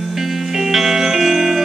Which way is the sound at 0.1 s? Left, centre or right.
Centre.